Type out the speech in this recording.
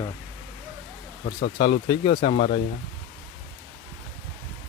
વરસાદ ચાલુ થઈ ગયો છે અમારે અહીંયા.